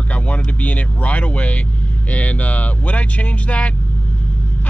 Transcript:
I wanted to be in it right away. And would I change that?